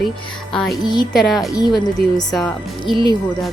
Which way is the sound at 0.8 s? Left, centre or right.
Centre.